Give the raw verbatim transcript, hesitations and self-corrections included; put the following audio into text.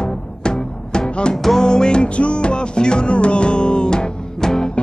I'm going to a funeral.